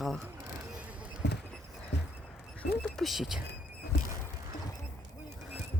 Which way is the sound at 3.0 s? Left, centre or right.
Centre.